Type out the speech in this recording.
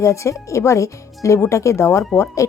গেছে। এবারে লেবুটাকে দেওয়ার পর।